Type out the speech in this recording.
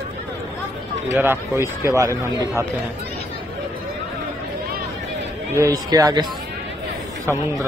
इधर आपको इसके बारे में हम दिखाते हैं। ये इसके आगे समुद्र।